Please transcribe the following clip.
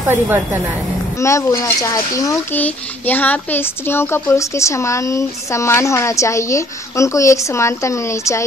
परिवर्तन आया है? मैं बोलना चाहती हूँ कि यहाँ पे स्त्रियों का पुरुष के समान सम्मान होना चाहिए, उनको एक समानता मिलनी चाहिए।